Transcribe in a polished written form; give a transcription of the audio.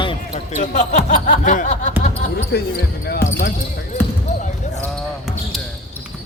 부탁드립니다. 내가 우리 팬임에서 내가 아무 말도 못하겠어. 야, 멋진데.